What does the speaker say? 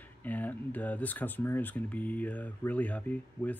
And this customer is going to be really happy with